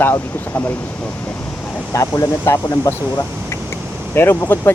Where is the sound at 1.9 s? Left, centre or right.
Left.